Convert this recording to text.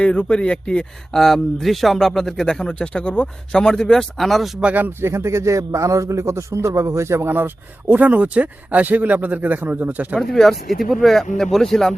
রূপেরই একটি দৃশ্য আমরা আপনাদেরকে দেখানোর চেষ্টা করব। সম্মানিত ভিউয়ার্স, আনারস বাগান, এখান থেকে যে আনারসগুলি কত সুন্দরভাবে হয়েছে এবং আনারস ওঠানো হচ্ছে সেগুলি আপনাদেরকে দেখানোর জন্য চেষ্টা করব। ভিউয়ার্স, ইতিপূর্বে বলেছিলাম।